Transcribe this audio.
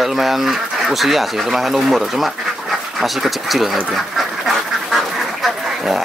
Lumayan usia sih, lumayan umur, cuma masih kecil-kecil gitu ya.